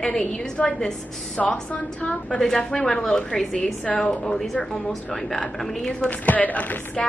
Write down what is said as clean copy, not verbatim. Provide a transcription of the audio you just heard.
And it used like this sauce on top, but they definitely went a little crazy. So, oh, these are almost going bad, but I'm gonna use what's good of the